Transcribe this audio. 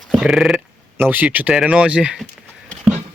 На всі чотири нозі.